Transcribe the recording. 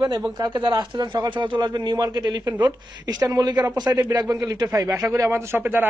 এবং কালকে যারা আসতে চান সকাল সকাল চলে আসবেন New Market Elephant Road, Eastern মল্লিকার অপর সাইডে, বিরাক ব্যাংকের লিফটের 5। আশা করি আমাদের শপে যারা